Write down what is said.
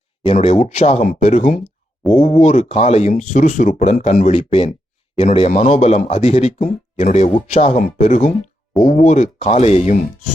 என்னுடைய உற்சாகம் பெருகும். ஒவ்வொரு காலையும் சுறுசுறுப்புடன் கண்விழிப்பேன். என்னுடைய மனோபலம் அதிகரிக்கும். என்னுடைய உற்சாகம் பெருகும். ஒவ்வொரு காலையையும்.